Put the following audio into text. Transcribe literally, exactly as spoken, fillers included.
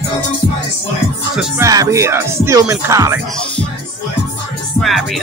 Subscribe here, Stillman College. Subscribe here.